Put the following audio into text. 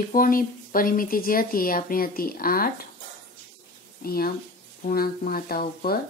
ત્રિકોણની પરિમિતિ જે હતી એ આપણી હતી 8, અહીંયા પૂર્ણાંકમાં હતા ઉપર.